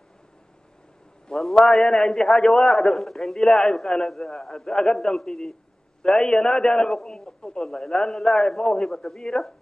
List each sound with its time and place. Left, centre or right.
1.3 s a man's voice: centre
6.9 s a man's voice: centre